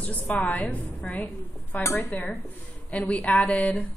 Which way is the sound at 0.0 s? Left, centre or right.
Centre.